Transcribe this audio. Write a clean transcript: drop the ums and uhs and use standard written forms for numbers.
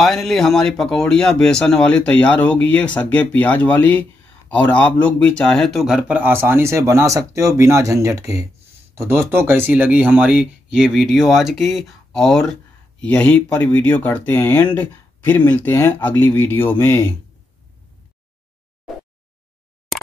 Finally हमारी पकौड़ियाँ बेसन वाली तैयार हो गई है, सग्गे प्याज वाली। और आप लोग भी चाहें तो घर पर आसानी से बना सकते हो बिना झंझट के। तो दोस्तों कैसी लगी हमारी ये वीडियो आज की, और यहीं पर वीडियो करते हैं एंड, फिर मिलते हैं अगली वीडियो में।